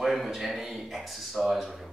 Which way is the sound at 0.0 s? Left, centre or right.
Centre.